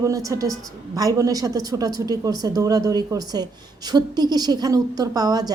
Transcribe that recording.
ভাই বোনের সাথে ছোটাছুটি করছে, দৌড়াদৌড়ি করছে, সত্যি কি সেখানে উত্তর পাওয়া যায়?